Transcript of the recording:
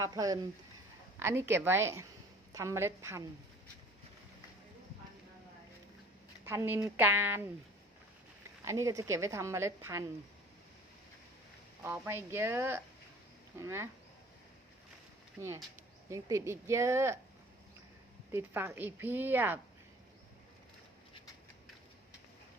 เพลิน อันนี้เก็บไว้ ทำเมล็ดพันธุ์ พันธุ์นินการ อันนี้ก็จะเก็บไว้ทำเมล็ดพันธุ์ ออกมาอีกเยอะ เห็นไหม เนี่ยยังติดอีกเยอะ ติดฝักอีกเพียบ